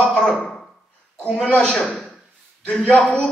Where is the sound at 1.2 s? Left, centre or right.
Left.